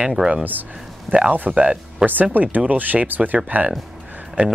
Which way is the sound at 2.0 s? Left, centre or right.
Right.